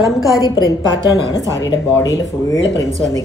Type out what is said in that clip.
Kalamkari print pattern ആണ് സാരിയുടെ ബോഡിയിൽ ഫുള്ള് പ്രിന്റ്സ് വന്നിരിക്കുന്നത്.